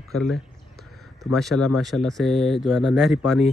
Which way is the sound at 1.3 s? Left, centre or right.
Centre.